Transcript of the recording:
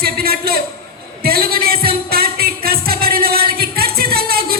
చెప్పినట్లు తెలుగుదేశం పార్టీ కష్టపడిన వాళ్ళకి ఖచ్చితంగా.